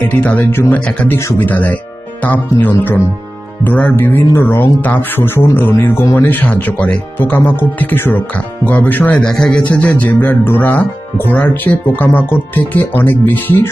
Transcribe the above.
এটি তাদের জন্য একাধিক সুবিধা দেয়। তাপ নিয়ন্ত্রণ। ডোরার বিভিন্ন রং তাপ শোষণ ও নির্গমনে সাহায্য করে। পোকামাকড় থেকে সুরক্ষা। গবেষণায় দেখা গেছে যে জেব্রার ডোরা ঘোড়ার চেয়ে পোকামাকড় থেকে অনেক বেশি।